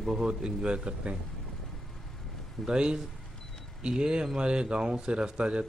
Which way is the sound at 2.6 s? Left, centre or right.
Right.